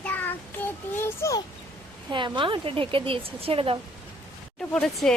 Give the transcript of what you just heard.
হ্যাঁ মা, ওটা ঢেকে দিয়েছে, ছেড়ে দাও। এটা পড়েছে।